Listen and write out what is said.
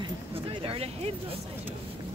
Sta je daar de hele dag zo?